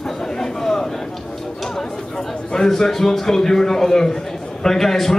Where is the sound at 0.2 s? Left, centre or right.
Centre.